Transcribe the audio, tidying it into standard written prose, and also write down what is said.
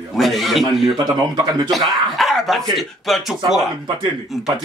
Jamani, nimepata maombi mpaka nimechoka. Ah, basi, Okay. chukua. Sawa, mpateni. Mpateni.